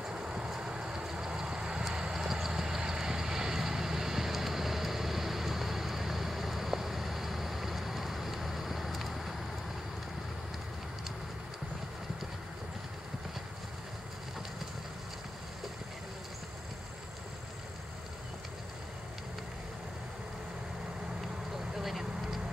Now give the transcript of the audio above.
Go lay down.